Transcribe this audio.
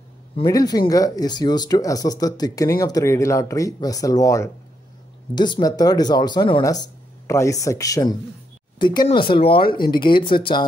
Middle finger is used to assess the thickening of the radial artery vessel wall. This method is also known as trisection. Thickened vessel wall indicates a chance